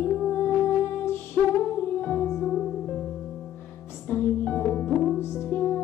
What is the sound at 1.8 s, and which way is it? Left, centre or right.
Music, left.